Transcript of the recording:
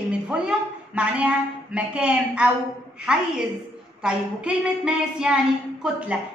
كلمة volume معناها مكان أو حيز. طيب وكلمة mass يعني كتلة.